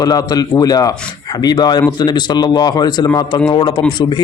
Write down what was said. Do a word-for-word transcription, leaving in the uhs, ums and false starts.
സ്വലാത്തുൽ ഊല. ഹബീബായ മുത്തുനബി സല്ലല്ലാഹു അലൈഹി വസല്ലമ തങ്ങളോടൊപ്പം സുബ്ഹി.